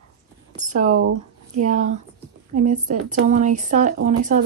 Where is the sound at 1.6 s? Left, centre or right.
Right.